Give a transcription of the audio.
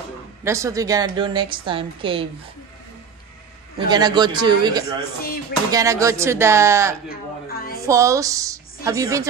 That's what we're gonna do next time, cave. We're gonna go to the falls. Have you been to